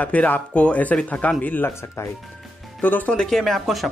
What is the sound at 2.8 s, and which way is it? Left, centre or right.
Speech, left.